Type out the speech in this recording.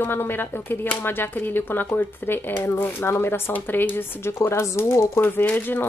Eu queria uma de acrílico na cor na numeração 3 de cor azul ou cor verde, não.